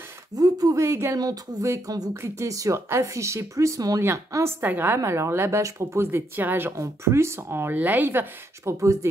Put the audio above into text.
Vous pouvez également trouver, quand vous cliquez sur Afficher plus, mon lien Instagram. Alors là-bas, je propose des tirages en plus, en live. Je propose des